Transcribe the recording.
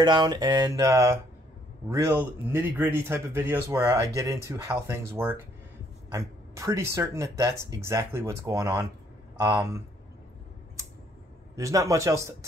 Down and real nitty-gritty type of videos where I get into how things work. I'm pretty certain that that's exactly what's going on. There's not much else